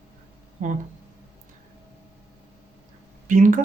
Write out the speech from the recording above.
От. Пінка.